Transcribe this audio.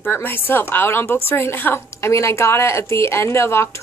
Burnt myself out on books right now. I mean, I got it at the end of October.